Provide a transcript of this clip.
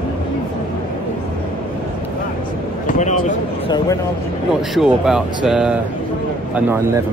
Not sure about a 911.